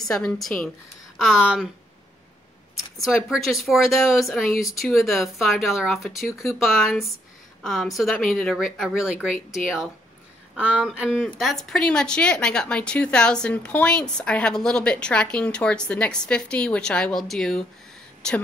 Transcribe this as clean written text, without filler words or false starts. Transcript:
17. So I purchased 4 of those, and I used 2 of the $5 off of 2 coupons. So that made it a really great deal. And that's pretty much it. And I got my 2,000 points. I have a little bit tracking towards the next 50, which I will do tomorrow.